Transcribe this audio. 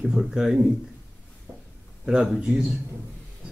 Nichifor Crainic, Radu Giz.